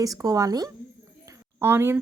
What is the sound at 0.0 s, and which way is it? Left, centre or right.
Speech, right.